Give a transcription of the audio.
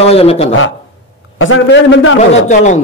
يا نه ڪندا؟ ها اسان کي ٻئي هنڌ ملندا آهن. بس اچ هلون.